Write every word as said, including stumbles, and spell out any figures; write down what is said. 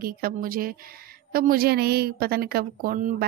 कि कब मुझे कब मुझे नहीं पता नहीं कब कौन।